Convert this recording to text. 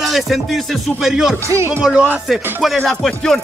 De sentirse superior. Sí. ¿Cómo lo hace? ¿Cuál es la cuestión?